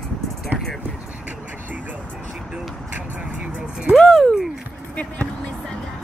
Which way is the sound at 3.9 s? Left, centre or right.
Centre.